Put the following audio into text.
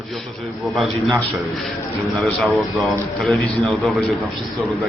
Chodzi o to, żeby było bardziej nasze, żeby należało do telewizji narodowej, żeby tam wszyscy oglądali.